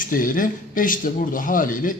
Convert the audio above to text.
değeri, 5 de burada haliyle.